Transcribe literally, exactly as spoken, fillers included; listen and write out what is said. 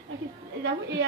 Et